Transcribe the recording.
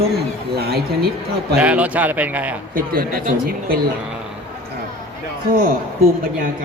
มหลายชนิดเข้าไป แต่รสชาติจะเป็นไงอ่ะ เป็นส่วนผสมเป็นหลัก ข้อภูมิปัญญา